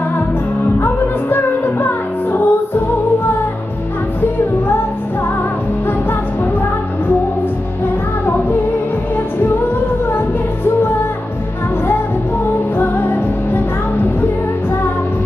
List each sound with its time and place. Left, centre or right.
0.7 s music: left
12.7 s music: left